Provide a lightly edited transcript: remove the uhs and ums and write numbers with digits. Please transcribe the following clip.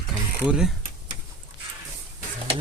Kamukore.